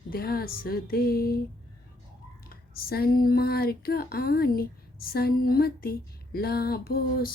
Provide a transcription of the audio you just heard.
ध्यास दे. सन्मार्ग आणि सन्मती लाभो.